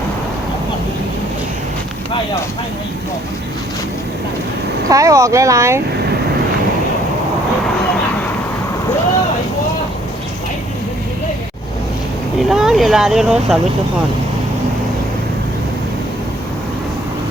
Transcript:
ไข่แล้วไข่ไม่บอกมัน ขายออกหลายๆ ลีลาลีลาเดี๋ยวโทรศัพท์รู้สึกฮ้อน